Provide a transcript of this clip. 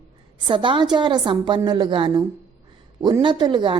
సదాచార సంపన్నులుగాను ఉన్నతులుగా.